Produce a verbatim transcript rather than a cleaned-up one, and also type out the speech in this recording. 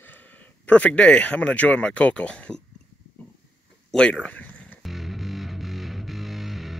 Perfect day. I'm gonna enjoy my cocoa later.